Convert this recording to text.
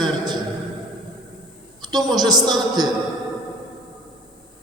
Смерті? Хто може стати?